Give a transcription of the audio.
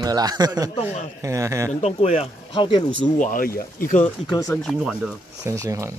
了啦。冷冻啊，冷冻柜啊，耗电55瓦而已啊，一颗一颗深循环的。深循环的。